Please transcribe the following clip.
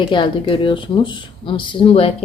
Geldi görüyorsunuz. Sizin bu erkek.